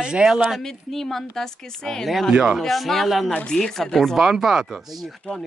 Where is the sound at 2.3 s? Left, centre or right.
Centre.